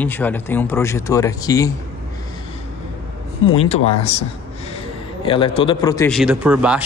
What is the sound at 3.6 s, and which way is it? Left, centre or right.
A man's voice, centre.